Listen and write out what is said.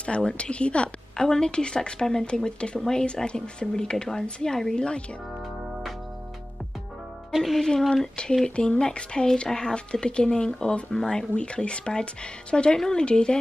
That I want to keep up. I wanted to start experimenting with different ways, and I think this is a really good one, so yeah, I really like it. And moving on to the next page, I have the beginning of my weekly spreads. So I don't normally do this.